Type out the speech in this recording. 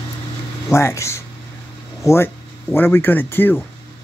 Lax, what are we gonna do?